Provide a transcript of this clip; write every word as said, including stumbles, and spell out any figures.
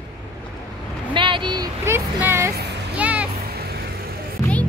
Merry Christmas. Yes. Thank